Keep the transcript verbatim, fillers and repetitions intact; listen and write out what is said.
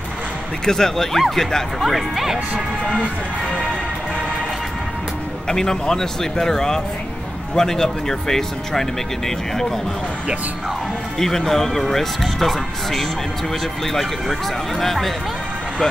Because that let you get that for free. Yes. I mean, I'm honestly better off running up in your face and trying to make an A G I call out. Yes. Even though the risk doesn't seem intuitively like it works out in that bit. But